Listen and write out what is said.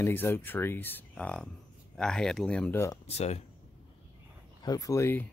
And these oak trees I had limbed up, so hopefully